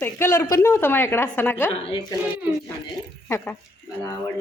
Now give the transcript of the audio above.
Colour पण नव्हता माझ्याकडे असताना ग. हा, हे कलर खूप छान आहे. हा का? मला आवडला.